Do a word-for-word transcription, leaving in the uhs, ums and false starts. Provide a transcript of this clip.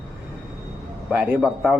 ഭാര്യ ഭർത്താവ്.